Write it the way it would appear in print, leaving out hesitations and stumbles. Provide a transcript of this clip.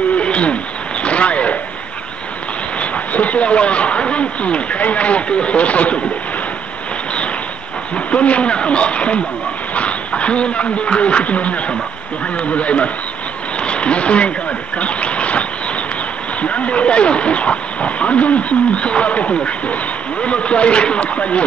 前。こちらはアルゼンチン海外向け放送局です。日本の皆様、こんばんは。中南米でお聞きの皆様、おはようございます。ご機嫌いかがですか。南米大陸、アルゼンチン共和国の首都、ブエノスアイレスのスタジオ。